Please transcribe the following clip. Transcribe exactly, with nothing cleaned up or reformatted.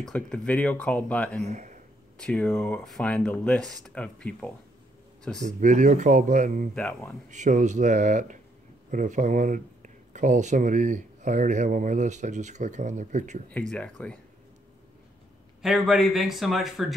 Click the video call button to find the list of people. So The video call button that one. shows that, but if I want to call somebody I already have on my list, I just click on their picture. Exactly. Hey everybody, thanks so much for